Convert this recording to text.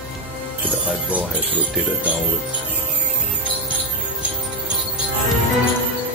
So the eyeball has rotated downwards.